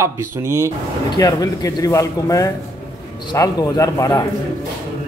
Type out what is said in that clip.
आप भी सुनिए। देखिए, अरविंद केजरीवाल को मैं साल 2012।